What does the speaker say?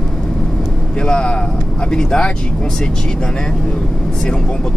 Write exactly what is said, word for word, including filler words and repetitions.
Pela habilidade concedida, né, de ser um bom